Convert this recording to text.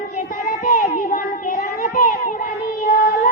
সাজাতে, জীবনকে রাঙাতে কুরআনই হলো।